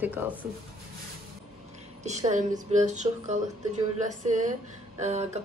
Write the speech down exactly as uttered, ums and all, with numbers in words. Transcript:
Qalsın. İşlərimiz biraz çox qalıqdır görüləsi.